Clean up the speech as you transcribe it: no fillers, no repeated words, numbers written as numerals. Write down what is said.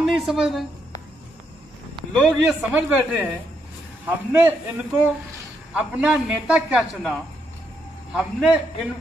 नहीं समझ रहे। लोग ये समझ बैठे हैं हमने इनको अपना नेता क्या चुना, हमने।